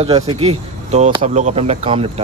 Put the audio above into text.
जैसे कि तो सब लोग अपने अपने काम निपटा।